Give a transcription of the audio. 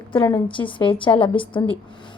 శక్తుల నుంచి స్వేచ్ఛ లభిస్తుంది.